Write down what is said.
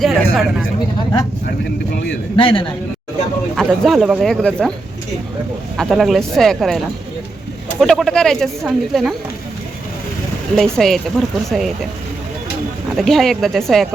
Xerox काढून आण. नाही नाही नाही. आता झालं बघा एकदाच. आता लागलं सह्या करायला. कुठं कुठं करायचं असं सांगितलं ना. लय सह्या येते, भरपूर सह्या येते. आता घ्या एकदा त्या सह्या.